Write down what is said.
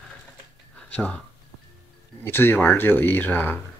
是吧？你自己玩儿就有意思啊。